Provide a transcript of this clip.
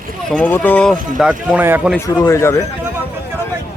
সম্ভবত ডাক মনে হয় এখনই শুরু হয়ে যাবে।